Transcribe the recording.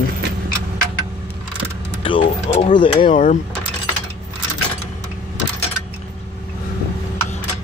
Go over the A-arm.